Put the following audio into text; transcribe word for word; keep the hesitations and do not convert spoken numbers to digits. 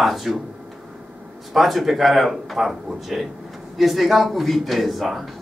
Spațiu, spațiul pe care îl parcurge, este egal cu viteza.